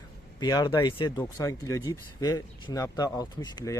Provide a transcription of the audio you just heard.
PR'da ise 90 kilo dips ve chin-up'ta 60 kilo.